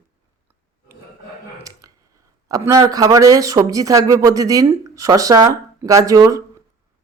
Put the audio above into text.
আপনার খাবারে সবজি থাকবে প্রতিদিন, শসা, গাজর।